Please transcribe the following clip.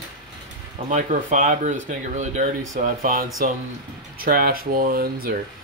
A microfiber that's gonna get really dirty, so I'd find some trash ones or